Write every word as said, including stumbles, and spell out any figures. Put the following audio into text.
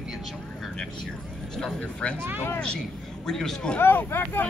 Be a chunker here next year. Start with your friends and build a machine. Where do you go to school? Oh, back up.